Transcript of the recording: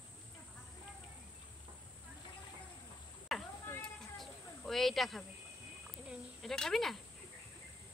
ও এইটা খাবে, এটা খাবি না?